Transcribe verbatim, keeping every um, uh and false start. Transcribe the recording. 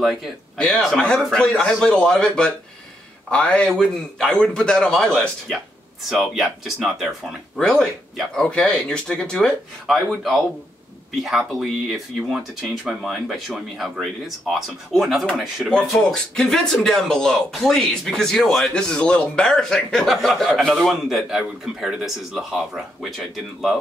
Like it. I yeah, I haven't played. I haven't played a lot of it, but I wouldn't. I wouldn't put that on my list. Yeah. So yeah, just not there for me. Really? Yeah. Okay, and you're sticking to it? I would. I'll be happily, if you want to change my mind by showing me how great it is, awesome. Oh, another one I should have mentioned. Or folks, convince them down below, please, because you know what? This is a little embarrassing. Another one that I would compare to this is Le Havre, which I didn't love.